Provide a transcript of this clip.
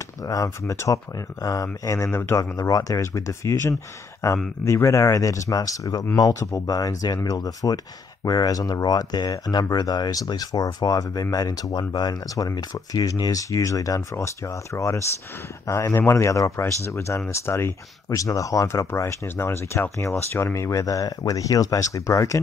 from the top, and then the diagram on the right there is with the fusion. The red arrow there just marks that we've got multiple bones there in the middle of the foot, whereas on the right there, a number of those, at least 4 or 5, have been made into one bone, and that's what a midfoot fusion is, usually done for osteoarthritis. And then one of the other operations that was done in the study, which is another hindfoot operation, is known as a calcaneal osteotomy, where the heel is basically broken.